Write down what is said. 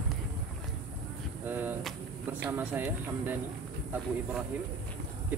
Bersama saya Hamdani Abu Ibrahim.